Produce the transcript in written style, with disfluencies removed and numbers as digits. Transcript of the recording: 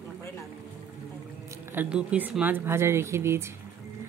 আর 2 piece মাছ ভাজা রেখে দিয়েছি।